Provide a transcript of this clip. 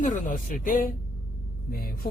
으로 넣었을 때, 네,